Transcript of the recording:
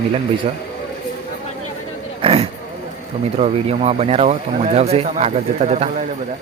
મિલનભાઈ છે. તો મિત્રો, વિડીયોમાં બન્યા રહો તો મજા આવશે આગળ જતાં જતાં.